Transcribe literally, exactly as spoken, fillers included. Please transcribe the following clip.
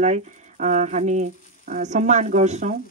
हामी सम्मान गर्छौँ।